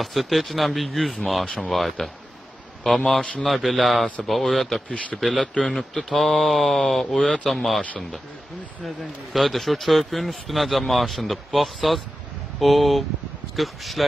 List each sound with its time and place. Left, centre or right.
0.0 s a man's voice: centre
7.2 s speech: centre
7.4 s speech: centre
8.8 s speech: centre